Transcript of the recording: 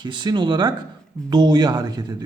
Kesin olarak doğuya hareket ediyor.